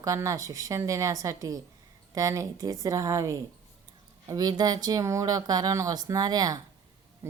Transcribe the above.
लोकांना शिक्षण देण्यासाठी त्याने इथेच राहावे. वेदाचे मूळ कारण असणाऱ्या.